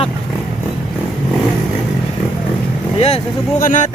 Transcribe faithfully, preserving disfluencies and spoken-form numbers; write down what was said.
Ayan, susubukan natin.